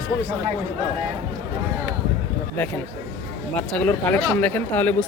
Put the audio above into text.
দেখেন বাচ্চাগুলোর কালেকশন দেখেন, তাহলে বুঝতে।